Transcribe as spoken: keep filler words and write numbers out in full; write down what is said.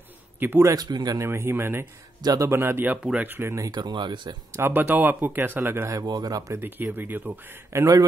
कि पूरा एक्सप्लेन करने में ही मैंने ज़्यादा बना दिया, पूरा एक्सप्लेन नहीं करूंगा आगे से। आप बताओ आपको कैसा लग रहा है वो, अगर आपने देखी है वीडियो तो। एंड्रॉइड।